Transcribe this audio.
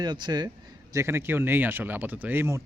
যাচ্ছে যেখানে কেউ নেই আসলে আপাতত এই মুহূর্তে।